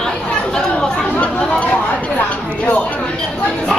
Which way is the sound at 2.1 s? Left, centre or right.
Left.